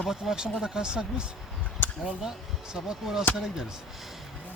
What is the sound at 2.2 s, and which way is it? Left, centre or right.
Speech, centre.